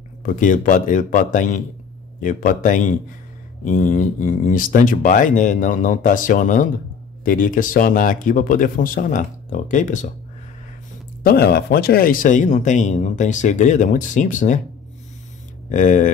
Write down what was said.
Porque ele pode estar em stand-by, né? Não tá acionando. Teria que acionar aqui para poder funcionar. Tá ok, pessoal? Então, a fonte é isso aí, não tem segredo, é muito simples, né?